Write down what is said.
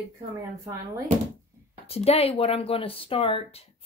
Come in finally. Today what I'm going to start